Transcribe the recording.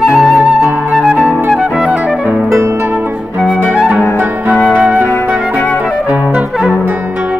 (no speech)